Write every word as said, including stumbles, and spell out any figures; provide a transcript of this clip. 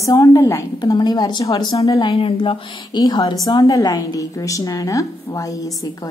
Horizontal line, ഇപ്പൊ നമ്മൾ ഈ വരച്ച ഹൊറിസോണ്ടൽ ലൈൻ ഉണ്ടല്ലോ, ഈ ഹൊറിസോണ്ടൽ ലൈനിന്റെ ഇക്വേഷൻ ആണ് Y is equal.